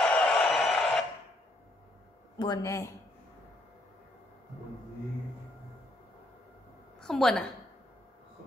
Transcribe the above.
Buồn nè. Buồn gì? Không buồn à?